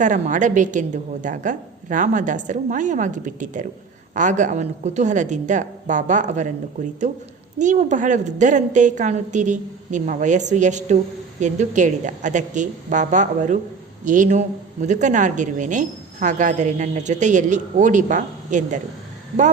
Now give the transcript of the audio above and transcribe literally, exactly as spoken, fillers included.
ಮಾಡಬೇಕೆಂದು ಹೋದಾಗ ರಾಮದಾಸರು ಮಾಯವಾಗಿ ಬಿಟ್ಟಿದ್ದರು. ಆಗ ಅವನು ಕುತೂಹಲದಿಂದ ಬಾಬಾ ಅವರನ್ನು ಕುರಿತು, ನೀವು ಬಹಳ ವೃದ್ಧರಂತೆ ಕಾಣುತ್ತೀರಿ, ನಿಮ್ಮ ವಯಸ್ಸು ಎಷ್ಟು ಎಂದು ಕೇಳಿದ. ಅದಕ್ಕೆ ಬಾಬಾ ಅವರು, ಏನೋ ಮುದುಕನಾಗಿರುವೆನೆ, ಹಾಗಾದರೆ ನನ್ನ ಜೊತೆಯಲ್ಲಿ ಓಡಿ ಬಾ ಎಂದರು.